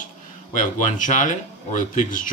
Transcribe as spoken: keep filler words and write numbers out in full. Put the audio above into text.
We have guanciale, or the pig's